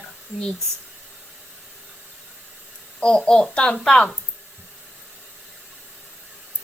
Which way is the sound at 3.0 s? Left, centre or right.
Centre.